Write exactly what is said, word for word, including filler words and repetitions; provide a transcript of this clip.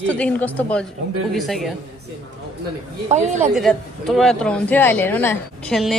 कस्तोदेखि कस्तो बज पुगिसक्यो। पहिलातिर यत्रो यत्रो हुन्थ्यो, अहिले हेर्नु न खेल्ने।